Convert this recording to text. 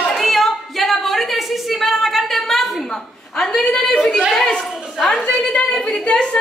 Για να μπορείτε εσείς σήμερα να κάνετε μάθημα. Αν δεν ήταν οι φοιτητές, αν δεν ήταν οι φοιτητές.